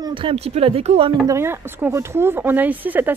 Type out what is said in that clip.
Montrer un petit peu la déco, hein, mine de rien, ce qu'on retrouve. On a ici cette